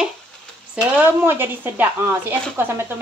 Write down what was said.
Semua jadi sedap. Ha, saya suka sambal tumis.